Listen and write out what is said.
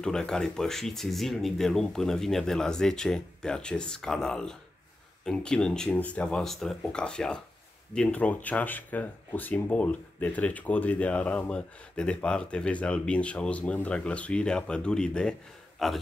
Care pășiți zilnic de luni până vineri de la 10 pe acest canal. Închin în cinstea voastră o cafea. Dintr-o ceașcă cu simbol, de treci codrii de aramă, de departe vezi albin și auzi mândra glăsuire a pădurii de